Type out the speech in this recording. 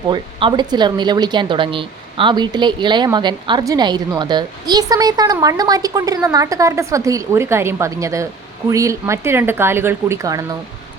അപ്പോൾ അവിടെ ചിലർ നിലവിളിക്കാൻ തുടങ്ങി. ആ വീട്ടിലെ ഇളയ മകൻ അർജുനായിരുന്നു അത്. ഈ സമയത്താണ് മണ്ണ് മാറ്റിക്കൊണ്ടിരുന്ന നാട്ടുകാരുടെ ശ്രദ്ധയിൽ ഒരു കാര്യം പതിഞ്ഞത്. കുഴിയിൽ മറ്റു രണ്ട് കാലുകൾ കൂടി കാണുന്നു.